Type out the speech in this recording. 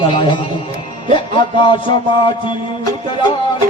કે આકાશમાંથી ઉતર્યા.